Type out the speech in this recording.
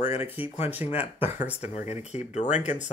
We're going to keep quenching that thirst and we're going to keep drinking some.